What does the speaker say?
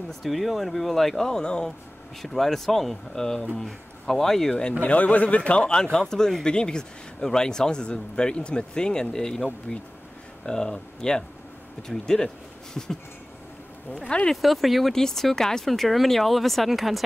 In the studio, and we were like, "Oh no, we should write a song. How are you?" And it was a bit uncomfortable in the beginning because writing songs is a very intimate thing, and but we did it. How did it feel for you with these two guys from Germany all of a sudden?